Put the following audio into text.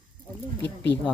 ปิดปีกออก